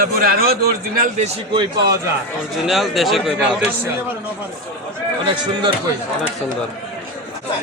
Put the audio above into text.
আরো অরিজিনাল দেশি কই পাওয়া যায়। অরিজিনাল দেশি কই পাওয়া যায়। অনেক সুন্দর কই। অনেক সুন্দর।